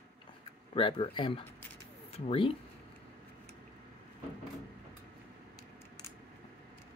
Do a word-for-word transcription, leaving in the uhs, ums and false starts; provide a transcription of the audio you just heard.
Grab your M three.